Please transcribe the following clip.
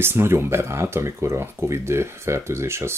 Nagyon bevált, amikor a Covid fertőzéshez.